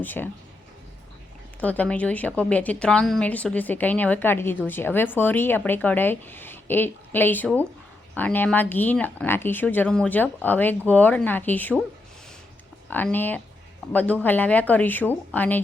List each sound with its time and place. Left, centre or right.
0.0 s speech: centre
1.6 s speech: centre
12.9 s speech: centre